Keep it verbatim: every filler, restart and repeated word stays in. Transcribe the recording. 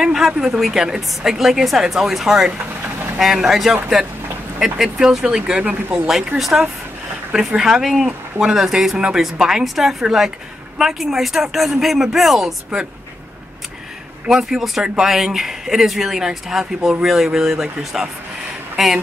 I'm happy with the weekend. It's like, like I said, it's always hard. And I joke that it, it feels really good when people like your stuff, but if you're having one of those days when nobody's buying stuff, you're like, liking my stuff doesn't pay my bills. But once people start buying, it is really nice to have people really, really like your stuff. And